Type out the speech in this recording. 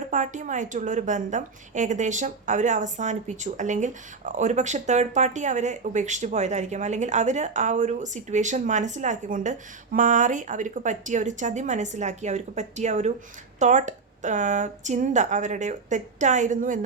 പാർട്ടിയുമായിട്ടുള്ളൊരു ബന്ധം ഏകദേശം അവർ അവസാനിപ്പിച്ചു. അല്ലെങ്കിൽ ഒരുപക്ഷെ തേർഡ് പാർട്ടി അവരെ ഉപേക്ഷിച്ച് പോയതായിരിക്കാം. അല്ലെങ്കിൽ അവർ ആ ഒരു സിറ്റുവേഷൻ മനസ്സിലാക്കിക്കൊണ്ട് മാറി, അവർക്ക് പറ്റിയ ഒരു ചതി മനസ്സിലാക്കി, അവർക്ക് പറ്റിയ ഒരു തോട്ട്, ചിന്ത അവരുടെ തെറ്റായിരുന്നു എന്ന്.